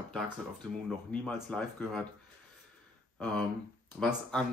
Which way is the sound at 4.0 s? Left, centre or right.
Centre.